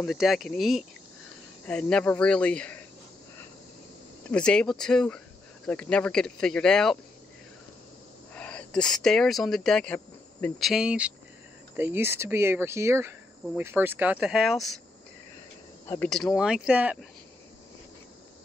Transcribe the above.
On the deck and eat. I never really was able to, so I could never get it figured out. The stairs on the deck have been changed. They used to be over here when we first got the house. Hubby didn't like that.